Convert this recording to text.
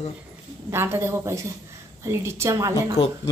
दांत देखो कैसे, खाली डिच्चा मार लेना।